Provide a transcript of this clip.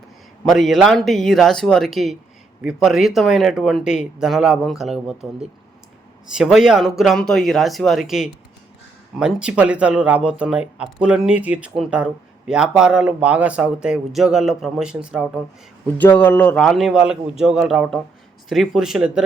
మరి ఇలాంటి ఈ రాశి వారికి విపరీతమైనటువంటి ధనలాభం కలగబోతోంది. శివయ్య అనుగ్రహంతో ఈ రాశి వారికి మంచి ఫలితాలు రాబోతున్నాయి. అప్పులన్నీ తీర్చుకుంటారు. వ్యాపారాలు బాగా సాగుతాయి. ఉద్యోగాల్లో ప్రమోషన్స్ రావటం, ఉద్యోగాల్లో రాని వాళ్ళకి ఉద్యోగాలు రావటం, స్త్రీ పురుషులు ఇద్దరు.